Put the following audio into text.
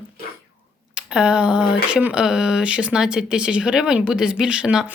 Чим 16 тисяч гривень буде збільшена.